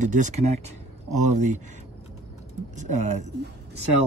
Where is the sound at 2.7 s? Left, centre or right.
Right.